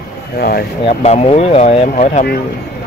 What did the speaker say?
Rồi gặp bà Muối rồi em hỏi thăm.